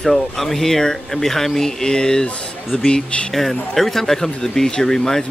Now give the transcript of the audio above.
So I'm here and behind me is the beach, and every time I come to the beach, it reminds